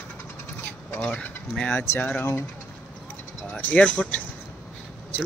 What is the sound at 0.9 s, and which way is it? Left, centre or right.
Speech, left.